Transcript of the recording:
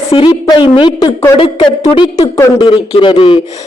சிரிப்பை மீட்டுக் கொடுக்க துடித்துக் கொண்டிருக்கிறது.